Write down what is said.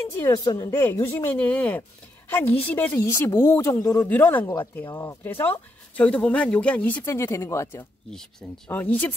10cm였었는데 요즘에는 한 20에서 25 정도로 늘어난 것 같아요. 그래서 저희도 보면 한 요게 한 20cm 되는 것 같죠? 20cm. 20cm.